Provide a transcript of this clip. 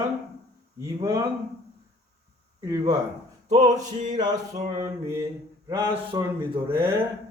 2번, 1번. 도, 시, 라, 솔, 미, 라, 솔, 미, 도, 레.